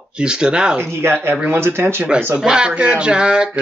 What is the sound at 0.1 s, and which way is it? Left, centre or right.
Speech, centre.